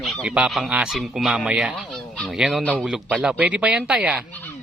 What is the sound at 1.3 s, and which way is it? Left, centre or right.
Speech, centre.